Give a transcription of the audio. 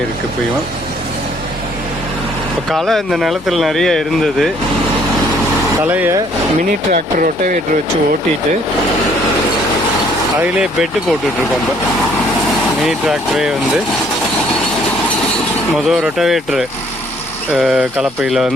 இருக்குது. இப்பயும் இப்போ களை இந்த நிலத்தில் நிறைய இருந்தது. களையை mini tractor rotavator வச்சு ஓட்டிட்டு அதிலே பெட்டு போட்டுட்ருக்கோம். இப்போ மினி டிராக்டரே வந்து மொதல் ரொட்டவேட்ரு கலப்பையில் வந்து.